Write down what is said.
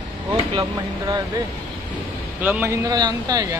वो क्लब महिंद्रा है बे, क्लब महिंद्रा जानता है क्या?